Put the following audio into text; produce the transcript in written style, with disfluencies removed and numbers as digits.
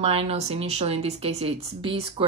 Minus initial, in this case it's b squared.